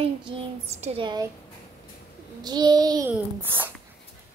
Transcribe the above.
Jeans today. Jeans.